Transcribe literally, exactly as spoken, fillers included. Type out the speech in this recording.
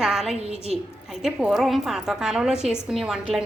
చాలా ఈజీ. అయితే పూర్వం పాతకాలంలో చేసుకునే వంటలు.